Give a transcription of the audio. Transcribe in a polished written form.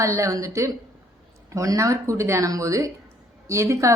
வந்துட்டு 1 ஹவர் கூட்டு தியானம் போது எதுக்காக?